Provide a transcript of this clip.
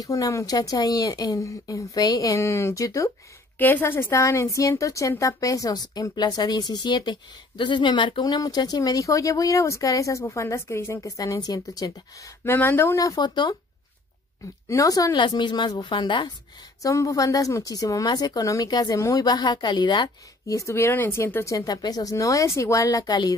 Dijo una muchacha ahí en YouTube que esas estaban en 180 pesos en Plaza 17. Entonces me marcó una muchacha y me dijo, oye, voy a ir a buscar esas bufandas que dicen que están en 180. Me mandó una foto. No son las mismas bufandas, son bufandas muchísimo más económicas, de muy baja calidad, y estuvieron en 180 pesos. No es igual la calidad.